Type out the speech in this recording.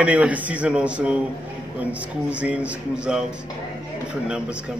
Depending on the season also, when school's in, school's out, different numbers come.